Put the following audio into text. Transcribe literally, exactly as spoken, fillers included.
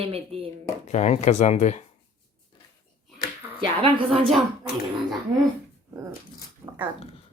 Bilemedim. Kaan kazandı. Ya ben kazanacağım. Bakalım.